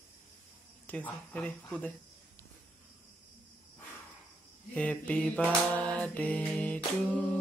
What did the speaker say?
ঠিক আছে, রেডি, ফু দে। Happy birthday to.